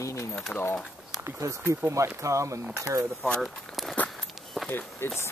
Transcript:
Meaning of it all, because people might come and tear it apart. It's